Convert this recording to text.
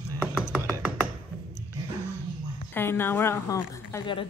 And that's about it. Okay, now we're at home. I got to